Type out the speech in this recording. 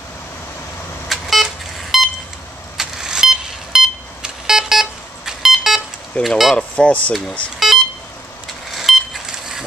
Getting a lot of false signals.